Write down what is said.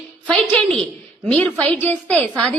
Fight చేయండి. మీరు fight చేస్తే సాధి.